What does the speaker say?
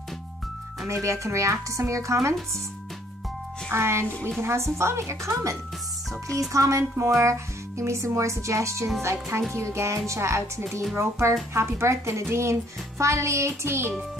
And maybe I can react to some of your comments. And we can have some fun with your comments. So please comment more, give me some more suggestions. Like, thank you again. Shout out to Nadine Roper. Happy birthday, Nadine. Finally 18.